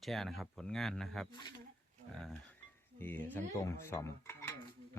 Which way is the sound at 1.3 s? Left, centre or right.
Centre.